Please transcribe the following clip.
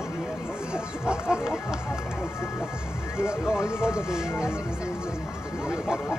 No, ogni volta che...